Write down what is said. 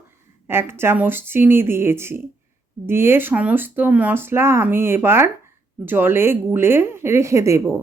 1 চামচ চিনি দিয়েছি। দিয়ে সমস্ত মশলা আমি এবার জলে গুলে রেখে দেব।